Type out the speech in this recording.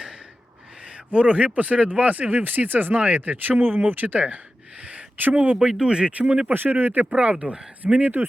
Вороги посеред вас, і ви всі це знаєте. Чому ви мовчите? Чому ви байдужі? Чому не поширюєте правду? Змінити.